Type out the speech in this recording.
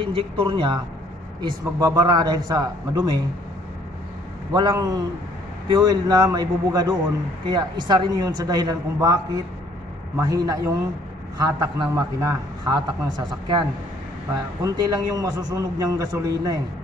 Injector niya is magbabara dahil sa madumi, walang fuel na maibubuga doon, kaya isa rin yun sa dahilan kung bakit mahina yung hatak ng makina, hatak ng sasakyan. Kunti lang yung masusunog niyang gasolina eh.